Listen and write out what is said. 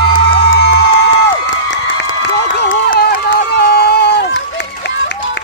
Go, go, Otto!